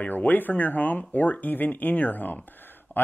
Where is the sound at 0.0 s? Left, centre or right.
Left.